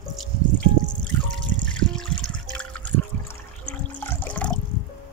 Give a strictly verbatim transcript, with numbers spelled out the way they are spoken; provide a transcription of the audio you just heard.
(no speech)